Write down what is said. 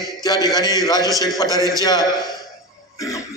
त्या ठिकाणी राजू शेठ पठारेंच्या.